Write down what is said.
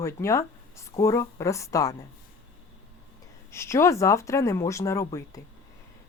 Дня скоро розтане. Що завтра не можна робити?